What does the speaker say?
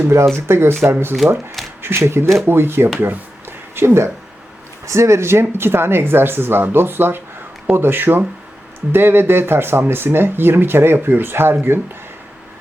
Birazcık da göstermesi zor. Şu şekilde U2 yapıyorum. Şimdi size vereceğim iki tane egzersiz var dostlar. O da şu. D ve D ters hamlesini 20 kere yapıyoruz her gün.